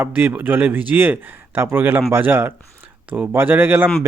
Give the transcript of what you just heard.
দিয়ে জলে ভিজিয়ে তারপর গেলাম বাজার। তো বাজারে গেলাম।